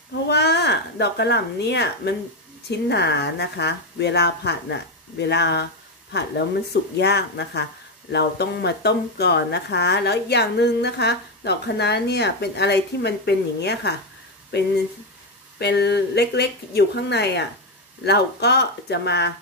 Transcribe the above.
เพราะว่าดอกกระหล่ำเนี่ยมันชิ้นหนานะคะเวลาผัดน่ะเวลาผัดแล้วมันสุกยากนะคะเราต้องมาต้มก่อนนะคะแล้วอย่างหนึ่งนะคะดอกคะน้าเนี่ยเป็นอะไรที่มันเป็นอย่างเงี้ยค่ะเป็นเล็กๆอยู่ข้างในอ่ะเราก็จะมา